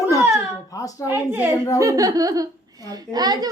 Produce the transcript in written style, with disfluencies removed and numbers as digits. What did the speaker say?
হচ্ছে তো first round, second round. আর এই যে।